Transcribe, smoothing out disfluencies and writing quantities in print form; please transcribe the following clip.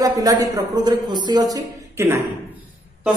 ପିଲାଟି ପ୍ରକୃତରେ ଖୁସି ଅଛି କି ନାହିଁ। ତ।